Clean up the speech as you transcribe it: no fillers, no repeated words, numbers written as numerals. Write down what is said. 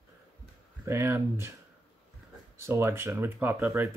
Band selection, which popped up right